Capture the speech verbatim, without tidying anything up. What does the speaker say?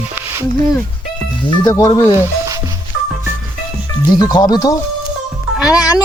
হুম। বিয়েতে করবি, দিকে খাওয়াবি তো? আমি আমি।